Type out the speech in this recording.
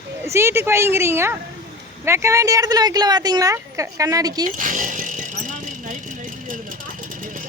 சீட்டுக்கு வைங்கிறீங்க, வைக்க வேண்டிய இடத்துல வைக்கல பார்த்தீங்களா? கண்ணாடிக்கு.